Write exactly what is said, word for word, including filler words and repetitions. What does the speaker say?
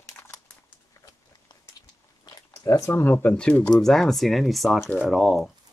That's what I'm hoping too, Grooves. I haven't seen any soccer at all.